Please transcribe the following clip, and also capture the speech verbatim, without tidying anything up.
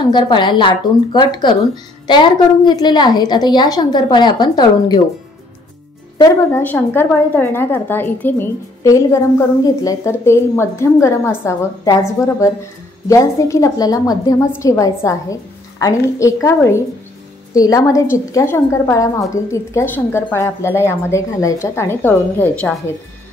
शंकरपाळ्या लाटून कट करून तयार करून घेतलेल्या आहेत. आता या शंकरपाळ्या आपण तळून घेऊ. तर बघा, शंकरपाळी तळण्याकरता इथे मी तेल गरम करून घेतलंय. तर तेल मध्यम गरम असावं, त्याचबरोबर गॅस देखील आपल्याला मध्यमच ठेवायचा आहे आणि एका वेळी तेलामध्ये जितक्या शंकरपाळ्या मावतील तितक्या शंकरपाळ्या आपल्याला यामध्ये घालायच्यात आणि तळून घ्यायच्या आहेत.